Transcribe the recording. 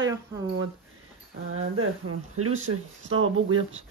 Вот. Да, Люсю, слава богу, я.